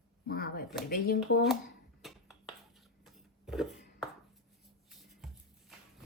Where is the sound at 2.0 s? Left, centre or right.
Centre.